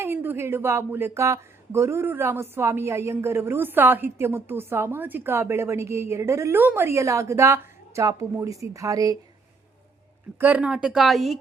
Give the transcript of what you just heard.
ಎಂದು ಹೇಳುವ ಮೂಲಕ ಗೊರೂರು ರಾಮಸ್ವಾಮಿ ಅಯ್ಯಂಗರವರು ಸಾಹಿತ್ಯ ಮತ್ತು ಸಾಮಾಜಿಕ ಬೆಳವಣಿಗೆ ಎರಡರಲ್ಲೂ ಮರೆಯಲಾಗದ ಛಾಪು ಮೂಡಿಸಿದ್ದಾರೆ. ಕರ್ನಾಟಕ.